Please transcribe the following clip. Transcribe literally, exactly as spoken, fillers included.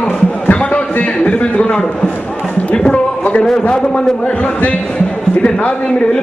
చెమటొచ్చి నిర్మించుకున్నాడు. ఇప్పుడు ఒక ఇరవై శాతం మంది మనుషులు వచ్చి ఇది నాది, మీరు వెళ్ళి.